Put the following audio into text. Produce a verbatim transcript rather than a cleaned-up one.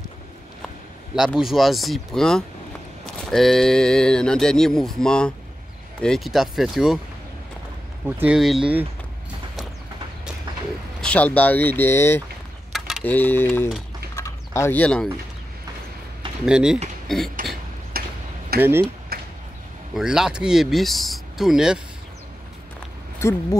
La bourgeoisie prend eh, dans le dernier mouvement eh, qui t'a fait yo, pour te relé chalbaré derrière et Ariel Henry. Meni, meni, on latrier bis tout neuf, tout.